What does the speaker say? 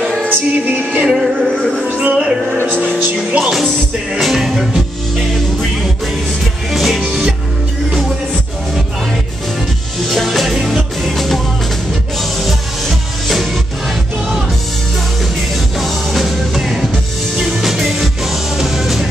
TV dinners, letters she won't send. Every race night gets shot through with sunlight. We gotta hit the big one. One last time, 2 by 4. Drunken fathers and stupid mothers.